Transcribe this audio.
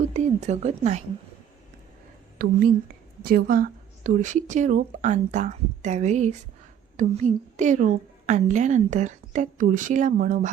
ते जगत नाही. तुम्ही जेव्हा तुळशीचे रोप आणता त्यावेळेस तुम्ही ते रोप आणल्यानंतर त्या तुळशीला मनोभावे.